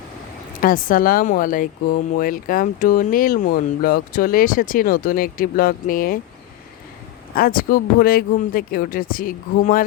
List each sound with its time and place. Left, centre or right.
0.6 s speech: left
7.3 s speech: left